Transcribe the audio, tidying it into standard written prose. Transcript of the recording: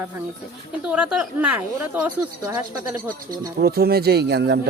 ভাঙেছে, কিন্তু ওরা তো নাই, ওরা তো অসুস্থ, হাসপাতালে ভর্তি ওনারা। প্রথমে যে গ্যাঞ্জামটা।